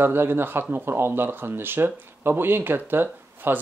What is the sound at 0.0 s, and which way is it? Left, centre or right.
Speech, right.